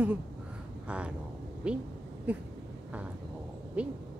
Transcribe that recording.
ハロウィン。ハロウィン。